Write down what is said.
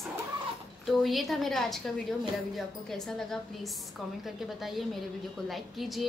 तो ये था मेरा आज का वीडियो। मेरा वीडियो आपको कैसा लगा प्लीज़ कमेंट करके बताइए। मेरे वीडियो को लाइक कीजिए।